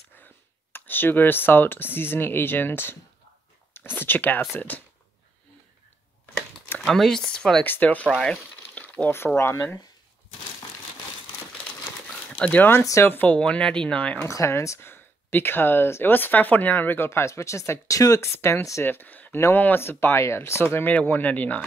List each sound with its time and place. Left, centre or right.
0.7 s speech: left
6.9 s speech: centre
7.6 s speech: left
8.7 s a sound: left
9.1 s speech: left
12.4 s speech: centre
13.0 s speech: left
13.4 s speech: centre
14.2 s speech: left
18.2 s speech: left
18.9 s speech: left
19.3 s speech: left
20.7 s speech: left